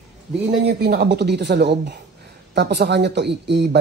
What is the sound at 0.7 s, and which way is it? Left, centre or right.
Speech, right.